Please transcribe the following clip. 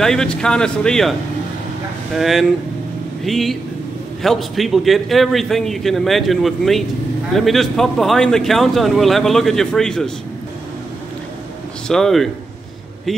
David's Carniceria, and he helps people get everything you can imagine with meat. Let me just pop behind the counter and we'll have a look at your freezers. So, he